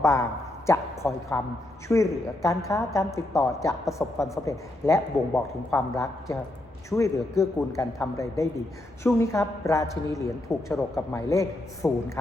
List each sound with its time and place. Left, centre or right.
0.0 s a woman's voice: centre